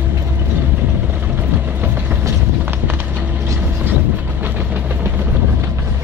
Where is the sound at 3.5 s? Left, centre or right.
Right.